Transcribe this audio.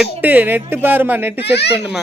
Net பாருமா, net check பண்ணுமா.